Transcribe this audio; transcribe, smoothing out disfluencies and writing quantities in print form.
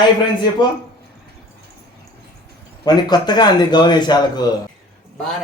Hi friends చెప్పు. వాడిని కొత్తగా అంది గౌనేశాలకు. బాగా.